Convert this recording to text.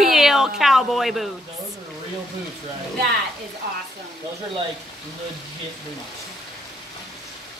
Real cowboy boots. Those are real boots, right? That is awesome. Those are like legit boots.